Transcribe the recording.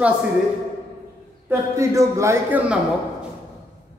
প্রাচীরে পেপটিডোগ্লাইকেন নামক।